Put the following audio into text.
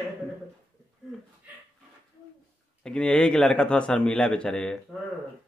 लेकिन यही है कि लड़का थोड़ा शर्मीला बेचारे। हाँ।